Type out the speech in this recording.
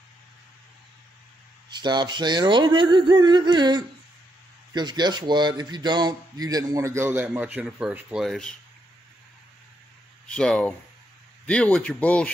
Stop saying, oh, I'm not going to go to the event. Because guess what? If you don't, you didn't want to go that much in the first place. So, deal with your bullshit.